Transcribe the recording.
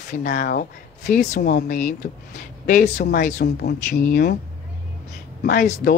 Final, fiz um aumento, desço mais um pontinho, mais